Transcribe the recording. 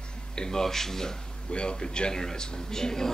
emotion that we hope it generates.